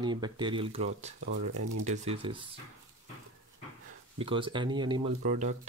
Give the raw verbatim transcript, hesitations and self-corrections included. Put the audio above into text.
Bacterial growth or any diseases, because any animal product.